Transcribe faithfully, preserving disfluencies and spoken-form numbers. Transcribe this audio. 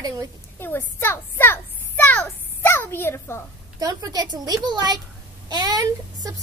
With you. It was so, so, so, so beautiful. Don't forget to leave a like and subscribe.